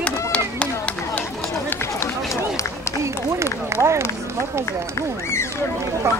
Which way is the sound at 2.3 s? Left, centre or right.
Left.